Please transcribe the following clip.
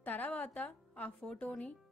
తర్వాత ఆ ఫోటోని